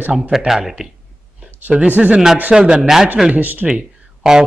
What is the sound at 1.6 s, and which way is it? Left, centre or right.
Speech, right.